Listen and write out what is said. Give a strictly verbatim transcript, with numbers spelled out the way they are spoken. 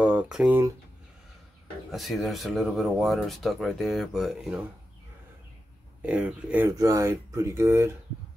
Uh, clean. I see there's a little bit of water stuck right there, but you know, air, air dried pretty good.